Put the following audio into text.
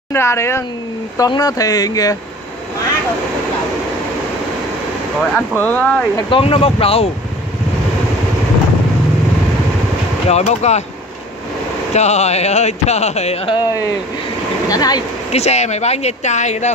Ra để thằng Tuấn nó thể hiện kìa. Rồi anh Phượng ơi, thằng Tuấn nó bốc đầu. Rồi bốc coi. Trời ơi trời ơi. Cái xe mày bán ve chai người ta.